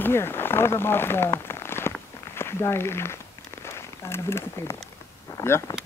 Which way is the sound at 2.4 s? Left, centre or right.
Left.